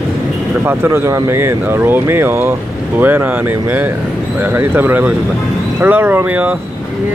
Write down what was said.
우리 파트너 중 한 명인 로미오 부에나님의 약간 인터뷰를 해보겠습니다. Hello, Romeo.